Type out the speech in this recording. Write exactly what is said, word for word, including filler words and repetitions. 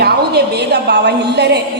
ಯಾವುದೇ ಭೇದ ಭಾವ ಇಲ್ಲದೆ.